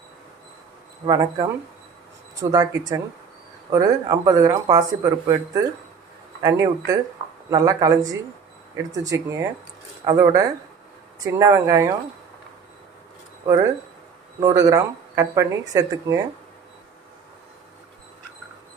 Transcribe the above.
வணக்கம், சுதா கிச்சன். ஒரு 50 கிராம் பாசிப்பருப்பு எடுத்து தண்ணி விட்டு நல்லா களைஞ்சி எடுத்து வச்சுக்கோங்க. அதோட சின்ன வெங்காயம் ஒரு 100 கிராம் கட் பண்ணி சேர்த்துக்குங்க.